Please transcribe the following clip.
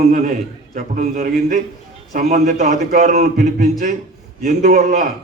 ఉందని చెప్పడం జరిగింది. సంబంధిత అధికారులను పిలిపించి ఎందువల్ల